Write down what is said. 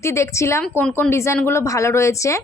দেখছিলাম কোন কোন ডিজাইনগুলো ভালো রয়েছে।